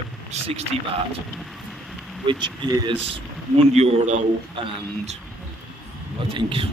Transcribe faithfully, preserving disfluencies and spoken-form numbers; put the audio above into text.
sixty baht, which is one euro and I think.